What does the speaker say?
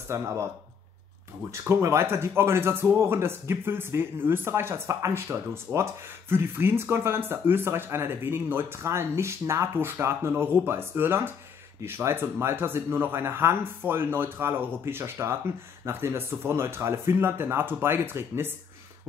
Dann aber gut, gucken wir weiter. Die Organisatoren des Gipfels wählten Österreich als Veranstaltungsort für die Friedenskonferenz, da Österreich einer der wenigen neutralen Nicht-NATO-Staaten in Europa ist. Irland, die Schweiz und Malta sind nur noch eine Handvoll neutraler europäischer Staaten, nachdem das zuvor neutrale Finnland der NATO beigetreten ist.